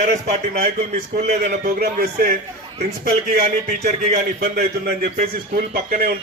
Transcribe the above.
TRS party నాయకులు మీ స్కూల్లో ఏదైనా ప్రోగ్రామ్ చేస్తే ప్రిన్సిపల్ కి కానీ టీచర్ కి కానీ ఇబ్బంది అవుతుందని చెప్పేసి స్కూల్ పక్కనే.